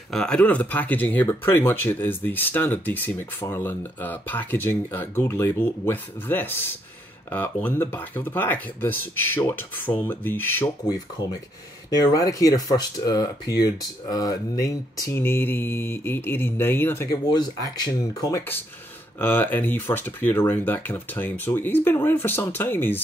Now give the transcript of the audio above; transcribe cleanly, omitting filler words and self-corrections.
I don't have the packaging here, but pretty much it is the standard DC McFarlane packaging, gold label with this on the back of the pack. This shot from the Shockwave comic. Now, Eradicator first appeared 1988, 89, I think it was, Action Comics. And he first appeared around that kind of time. So he's been around for some time.